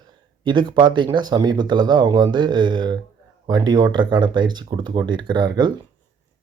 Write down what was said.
இதுக்கு பார்த்தீங்கன்னா சமீபத்தில் தான் அவங்க வந்து வண்டி ஓட்டுறக்கான பயிற்சி கொடுத்து கொண்டு இருக்கிறார்கள்.